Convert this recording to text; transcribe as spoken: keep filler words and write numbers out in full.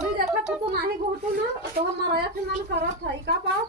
देखत हो तो नाही गोहटू ना तो हम मराया के मन करत है का पाओ।